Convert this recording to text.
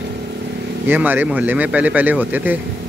ये हमारे मोहल्ले में पहले पहले होते थे।